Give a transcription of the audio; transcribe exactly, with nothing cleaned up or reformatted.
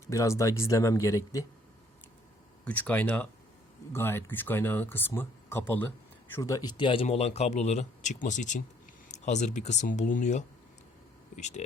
Biraz daha gizlemem gerekli. Güç kaynağı gayet güç kaynağı kısmı kapalı. Şurada ihtiyacım olan kabloları çıkması için hazır bir kısım bulunuyor. İşte.